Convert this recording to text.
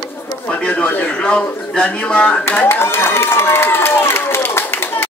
Победу одержал Данила Ганенко.